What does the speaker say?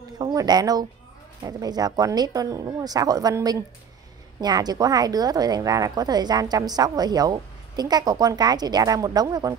Không có để lâu. Bây giờ con nít nó đúng là xã hội văn minh, nhà chỉ có hai đứa thôi, thành ra là có thời gian chăm sóc và hiểu tính cách của con cái, chứ đẻ ra một đống con.